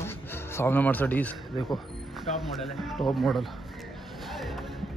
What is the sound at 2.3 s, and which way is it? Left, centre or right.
Speech, left.